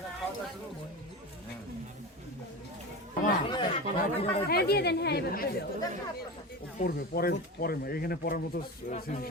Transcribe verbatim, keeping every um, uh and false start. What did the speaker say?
হ্যাঁ, দিয়ে দেন। হ্যাঁ, এবার। পড়বে পরে, পরে এখানে পড়ার মতো।